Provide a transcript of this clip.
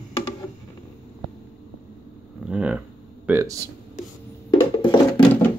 Yeah, bits.